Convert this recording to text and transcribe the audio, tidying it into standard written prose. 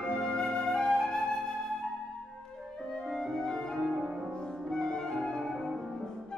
(no speech)